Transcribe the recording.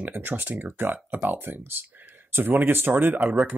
And trusting your gut about things. So if you want to get started, I would recommend